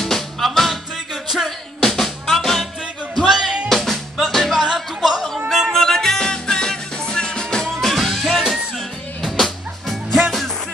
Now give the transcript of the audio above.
I might take a train, I might take a plane, but if I have to walk, I'm gonna get there just the same. I'm going to Kansas City, Kansas City.